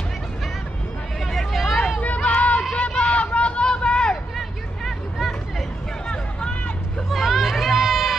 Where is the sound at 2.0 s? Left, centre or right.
Left.